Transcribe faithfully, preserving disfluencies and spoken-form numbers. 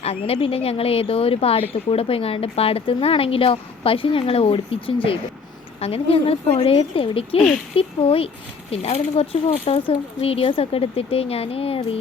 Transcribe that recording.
അങ്ങനെ പിന്നെ ഞങ്ങൾ ഏതോ ഒരു പാടത്തു കൂടെ പോയി കണ്ട്, പാടത്തു നിന്നാണെങ്കിലോ പശു ഞങ്ങളെ ഓടിപ്പിച്ചും ചെയ്തു. അങ്ങനെ ഞങ്ങൾ പുഴയത്ത് എവിടേക്കോ എത്തിപ്പോയി. പിന്നെ അവിടെ നിന്ന് കുറച്ച് ഫോട്ടോസും വീഡിയോസൊക്കെ എടുത്തിട്ട് ഞാൻ.